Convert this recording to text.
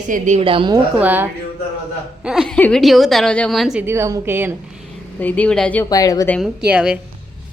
છે દીવડા મૂકવા. વિડીયો ઉતારવા જો માનસી દીવા મૂકે એને, તો એ દીવડા જો પાડે બધા મૂકી આવે.